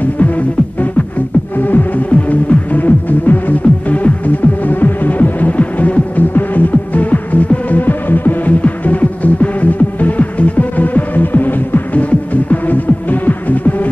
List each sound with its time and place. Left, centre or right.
1.6 s music: left
2.0 s music: left